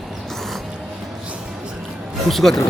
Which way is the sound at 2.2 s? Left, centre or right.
Centre.